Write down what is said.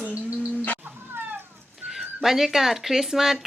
บรรยากาศคริสต์มาส